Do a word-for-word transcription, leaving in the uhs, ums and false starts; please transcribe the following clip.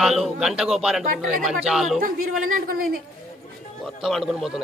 గంట గోపాలు అంటుకుంటున్నాయి, మంచాలు మొత్తం అంటుకుని పోతున్నాయి.